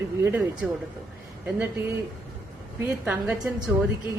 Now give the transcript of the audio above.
വീട് വെച്ചു കൊടുത്തു. എന്നിട്ട് ഈ പി തങ്കച്ചൻ ചോദിക്കുക.